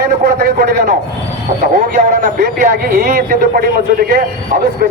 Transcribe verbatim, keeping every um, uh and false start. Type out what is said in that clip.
ಕೂಡ ತೆಗೆದುಕೊಂಡಿದ್ದೇವೆ ನಾವು. ಮತ್ತೆ ಹೋಗಿ ಅವರನ್ನ ಭೇಟಿಯಾಗಿ ಈ ತಿದ್ದುಪಡಿ ಮಸೂದೆಗೆ ಅದು.